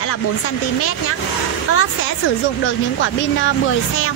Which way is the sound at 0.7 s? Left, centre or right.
Left.